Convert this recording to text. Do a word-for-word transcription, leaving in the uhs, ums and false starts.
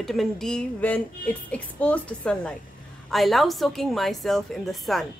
Vitamin D when it's exposed to sunlight. I love soaking myself in the sun.